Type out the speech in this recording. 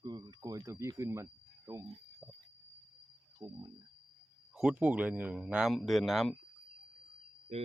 โกยตัวพี่ขึ้นมาต้ม ถมมัน ขุดปลูกเลยนี่ น้ำ เดินน้ำ